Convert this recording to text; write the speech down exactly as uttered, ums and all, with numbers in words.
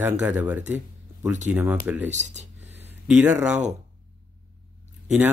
Daangaa dabartee bultii namaa balleessiti. Dhiirarraa hoo?